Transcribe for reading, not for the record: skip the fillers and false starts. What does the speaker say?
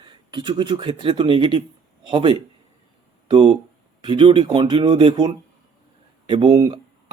কিছু কিছু ক্ষেত্রে তো নেগেটিভ হবে। তো ভিডিওটি কন্টিনিউ দেখুন এবং।